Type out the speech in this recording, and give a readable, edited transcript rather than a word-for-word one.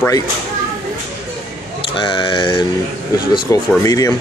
Sprite. And let's go for a medium.